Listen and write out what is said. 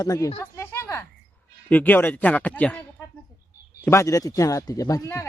ना ते. कसल्या शेंगा? ते गेवऱ्याच्या शेंगा कच्च्या. खात नसेल. ते भाजी द्यायची शेंगा त्याच्या भाजी.